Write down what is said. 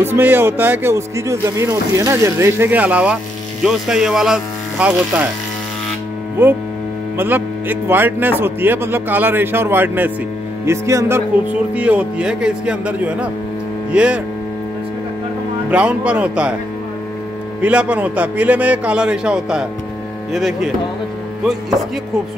उसमें यह होता है कि उसकी जो ज़मीन होती है ना, जो रेशे के अलावा जो उसका ये वाला भाग होता है वो मतलब एक वाइटनेस होती है, मतलब काला रेशा और वाइटनेस ही। इसके अंदर खूबसूरती ये होती है कि इसके अंदर जो है ना ये ब्राउनपन होता है, पीलापन होता है, पीले में ये काला रेशा होता है, ये देखिए। तो इसकी खूबसूरती।